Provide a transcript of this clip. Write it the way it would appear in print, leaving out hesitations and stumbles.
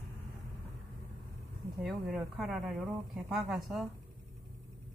이제 여기를 카라를 이렇게 박아서.